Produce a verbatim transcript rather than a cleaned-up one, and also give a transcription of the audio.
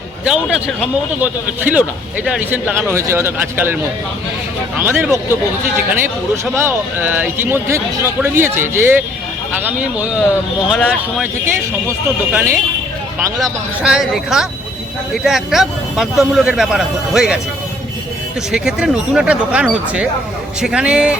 যা ওটা সে সম্ভবত গত ছিল না, এটা রিসেন্ট লাগানো হয়েছে হয়তো আজকালের মধ্যে। আমাদের বক্তব্য হচ্ছে, যেখানে পৌরসভা আহ, ইতিমধ্যে ঘোষণা করে দিয়েছে যে আগামী ম- মহালয়ার সময় থেকে সমস্ত দোকানে বাংলা ভাষায় লেখা, এটা একটা বাধ্যতামূলকের ব্যাপার হ- হয়ে গেছে। তো সেক্ষেত্রে নতুন একটা দোকান হচ্ছে, সেখানে।